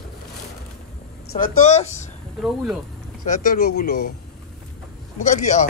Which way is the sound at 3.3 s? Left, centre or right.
Left.